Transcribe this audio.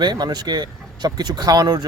মানুষকে সব কিছু খাওয়ানোর জন্য।